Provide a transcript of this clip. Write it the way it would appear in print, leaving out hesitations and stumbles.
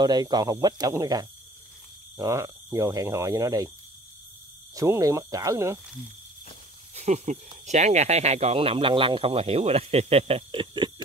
Đây còn hột mít trống nữa kìa. Đó, vô hẹn hò với nó đi. Xuống đi mắc cỡ nữa. Sáng ra thấy hai con nằm lăn lăn không là hiểu rồi đây.